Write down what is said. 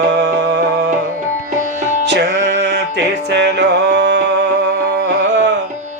ಚಿಂತಿಸಲು.